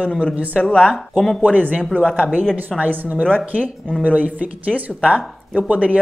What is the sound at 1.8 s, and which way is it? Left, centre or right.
Speech, centre.